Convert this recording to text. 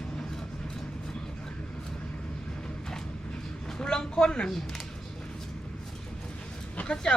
ผู้ลังคนนั่น เขาเจ้า